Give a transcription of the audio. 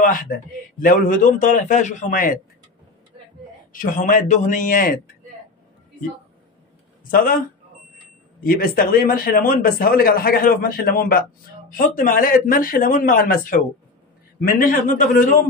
واحدة، لو الهدوم طالع فيها شحومات، شحومات دهنيات، صدى، يبقى استخدمي ملح ليمون. بس هقول لك على حاجة حلوة في ملح الليمون بقى، حط معلقه ملح ليمون مع المسحوق، من ناحية تنضف الهدوم.